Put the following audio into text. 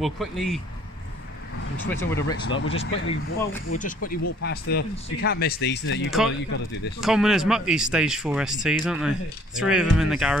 We'll quickly switch over to Rick's lot. We'll just quickly walk past the. You can't miss these, isn't it? You've got to do this. Common as muck, these stage 4 STs, aren't they? Three of them in the garage.